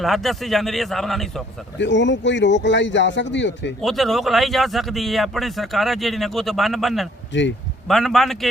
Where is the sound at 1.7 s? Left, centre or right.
Left.